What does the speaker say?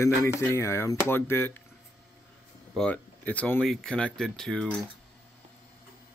Anything, I unplugged it, but it's only connected to